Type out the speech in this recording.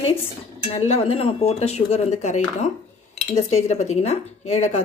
Minutes நல்லா வந்து நம்ம போட்ட சுகர் வந்து கரையிட்டோம். இந்த ஸ்டேஜில் பார்த்திங்கன்னா ஏலக்காய்.